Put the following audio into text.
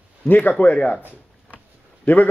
Никакой реакции. И вы